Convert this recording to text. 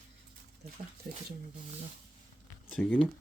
내가 들기름을 넣으면 들기름?